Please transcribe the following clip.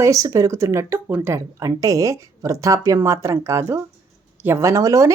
వయస్సు పెరుగుతున్నట్టు ఉంటాడు. అంటే వృద్ధాప్యం మాత్రం కాదు, యవ్వనంలోనే.